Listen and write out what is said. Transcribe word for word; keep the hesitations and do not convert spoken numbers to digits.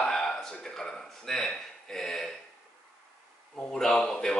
そういった殻なんですね。えー、もう裏表。